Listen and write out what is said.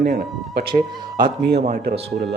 തന്നെയാണ്. പക്ഷേ ആത്മീയമായിട്ട് റസൂലുള്ളാഹി.